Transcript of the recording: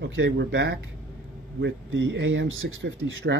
Okay, we're back with the AM650 Strat.